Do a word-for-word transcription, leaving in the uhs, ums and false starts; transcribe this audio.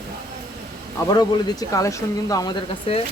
আবারও বলে দিচ্ছি, কালেকশন কিন্তু আমাদের কাছে।